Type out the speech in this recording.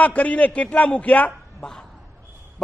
કરીને કેટલા મૂક્યા? 12.